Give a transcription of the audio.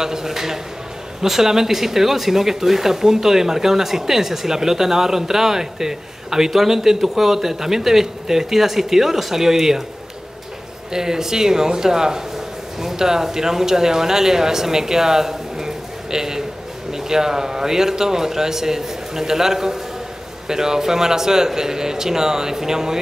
Sobre el final. No solamente hiciste el gol, sino que estuviste a punto de marcar una asistencia. Si la pelota de Navarro entraba, habitualmente en tu juego también te vestís de asistidor o salió hoy día. Sí, me gusta tirar muchas diagonales, a veces me queda abierto, otras veces frente al arco, pero fue mala suerte, el chino definió muy bien.